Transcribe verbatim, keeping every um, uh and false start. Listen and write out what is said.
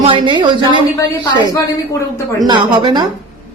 সময় নেই, ওই জন্য ব্রাউনি বানিয়ে পায়েস বানিয়ে আমি করে উঠতে পারি না, হবে না।